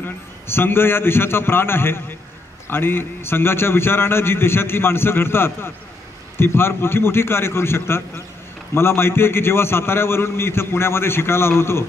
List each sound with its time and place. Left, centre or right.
0.0 s a man's voice: left